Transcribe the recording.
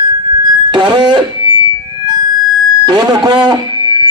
ત્યારે એ લોકો.